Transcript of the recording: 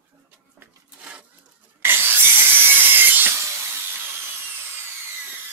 (no speech)